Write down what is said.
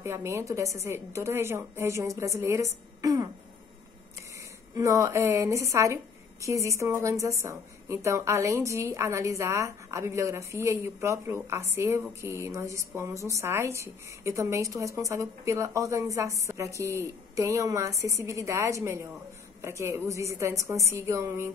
Mapeamento de todas as regiões brasileiras, é necessário que exista uma organização. Então, além de analisar a bibliografia e o próprio acervo que nós dispomos no site, eu também estou responsável pela organização, para que tenha uma acessibilidade melhor, para que os visitantes consigam.